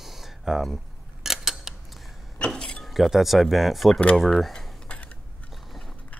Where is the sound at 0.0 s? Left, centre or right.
Centre.